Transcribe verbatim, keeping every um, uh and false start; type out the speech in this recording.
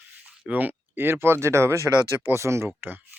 এবং এরপর যেটা হবে সেটা হচ্ছে পচন রোগটা।